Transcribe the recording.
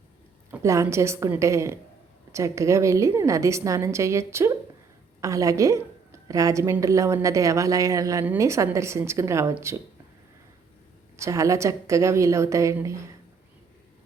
Plan చేసుకుంటే చక్కగా వెళ్ళి నదీ స్నానం చేయొచ్చు. అలాగే రాజమండ్రిలో ఉన్న దేవాలయాలన్నీ సందర్శించుకుని రావచ్చు. చాలా చక్కగా వీలవుతాయండి.